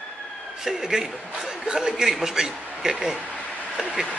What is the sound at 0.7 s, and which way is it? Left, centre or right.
A man's voice, centre.